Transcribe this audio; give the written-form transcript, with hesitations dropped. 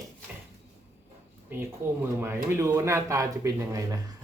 มีคู่มือมาไม่รู้ว่าหน้าตาจะเป็นยังไงนะ